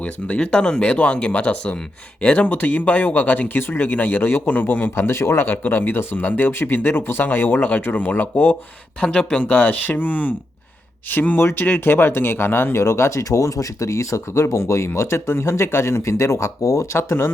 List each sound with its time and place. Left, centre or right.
0.3 s speech: centre; by 8.5 s left
9.0 s speech: left
11.3 s speech: left
12.8 s speech: left
14.8 s speech: left